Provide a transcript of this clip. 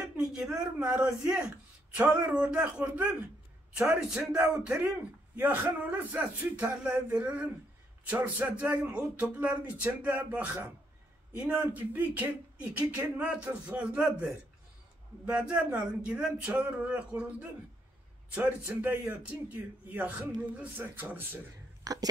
Mi giderim araziye, çadır orada kurdum. Çar içinde oturayım, yakın olursa su tarlaya veririm. Çalışacağım o topların içinde bakam. İnan ki 1-2 kilometre fazladır. Becermedim, gidem çadır oraya kuruldum. Çar içinde yatayım ki yakın olursa çalışırım.